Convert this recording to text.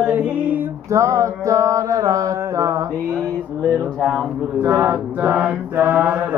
Da da da da da. These little town blues. Da da da.